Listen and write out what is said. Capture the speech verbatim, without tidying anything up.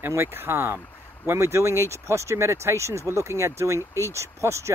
and we're calm. When we're doing each posture meditations, we're looking at doing each posture.